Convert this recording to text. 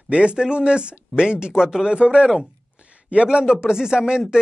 De este lunes 24 de febrero. Y hablando precisamente